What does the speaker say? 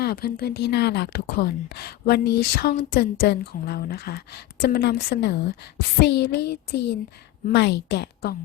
เพื่อนๆที่น่ารักทุกคน วันนี้ช่องเจินเจินของเรานะคะ จะมานำเสนอซีรีส์จีนใหม่แกะกล่อง